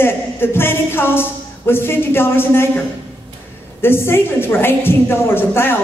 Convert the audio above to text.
That the planting cost was $50 an acre. The seedlings were $18 a thousand.